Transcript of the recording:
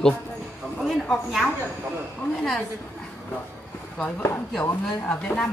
Có nghĩa là ọc nháo, có nghĩa là gỏi vỡ kiểu người ở Việt Nam.